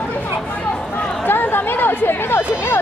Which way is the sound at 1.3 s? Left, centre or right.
Left.